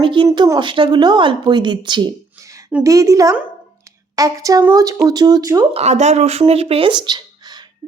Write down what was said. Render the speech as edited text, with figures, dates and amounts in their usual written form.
আমি কিন্তু মশলাগুলো অল্পই দিচ্ছি। দিয়ে দিলাম 1 চামচ উঁচু উঁচু আদা রসুনের পেস্ট।